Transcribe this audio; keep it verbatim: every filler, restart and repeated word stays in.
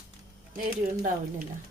എരിവ് ഉണ്ടാവില്ലല്ലോ.